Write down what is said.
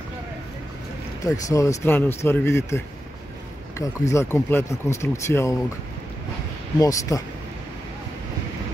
Tek sa ove strane u stvari vidite kako izgleda kompletna konstrukcija ovog mosta.